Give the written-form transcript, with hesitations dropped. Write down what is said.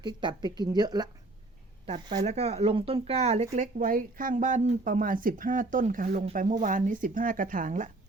กิ๊กตัดไปกินเยอะละ ตัดไปแล้วก็ลงต้นกล้าเล็ก ๆ ไว้ข้างบ้านประมาณ 15 ต้นค่ะ ลงไปเมื่อวานนี้ 15 กระถางละ